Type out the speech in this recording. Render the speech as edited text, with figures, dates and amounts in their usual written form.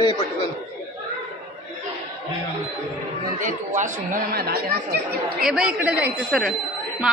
पटकन. म्हणजे तू वास. ए बाई, इकडे जायचं सरळ.